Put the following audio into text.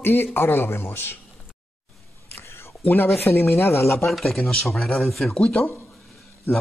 Y ahora lo vemos. Una vez eliminada la parte que nos sobrará del circuito, la